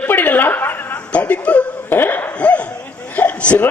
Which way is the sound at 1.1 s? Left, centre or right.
Centre.